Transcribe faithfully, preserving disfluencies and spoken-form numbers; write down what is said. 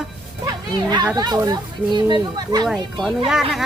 นี่นะคะทุกคนนี่กล้วยขออนุญาตนะคะ